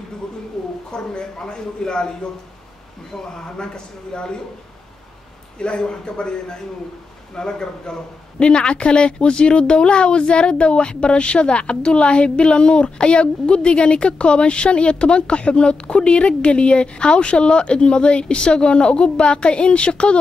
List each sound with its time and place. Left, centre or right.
0.9 s speech: centre
3.5 s speech: centre
5.6 s speech: left
7.3 s speech: centre